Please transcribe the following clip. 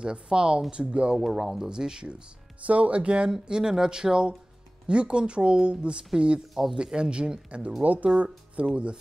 have found to go around those issues. So again, in a nutshell, you control the speed of the engine and the rotor through the